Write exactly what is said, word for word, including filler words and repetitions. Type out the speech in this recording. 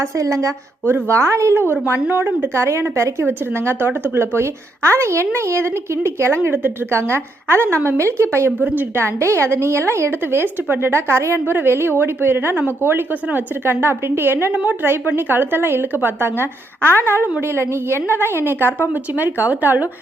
ஆசை இல்லைங்க. ஒரு வாளியில் ஒரு மண்ணோடு இப்படி கரையான பெருக்கி வச்சுருந்தேங்க. தோட்டத்துக்குள்ளே போய் அதை என்ன ஏதுன்னு கிண்டி கிழங்கு எடுத்துட்டு இருக்காங்க. அதை நம்ம மில்கி பையன் புரிஞ்சுக்கிட்டான். டேய், அதை நீ எல்லாம் எடுத்து வேஸ்ட் பண்ணுடா, கரையான் பூரா வெளியே ஓடி போயிருடா, நம்ம கோழிக்கோசரம் வச்சிருக்காண்டா அப்படின்ட்டு என்னென்னமோ ட்ரை பண்ணி கழுத்தெல்லாம் இழுக்க பார்த்தாங்க. ஆனாலும் முடியல. நீ என்னதான் என்னை கரப்பாம்பூச்சி மாதிரி கவுத்தாலும்.